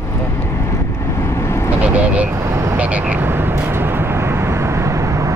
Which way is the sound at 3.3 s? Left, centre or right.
Right.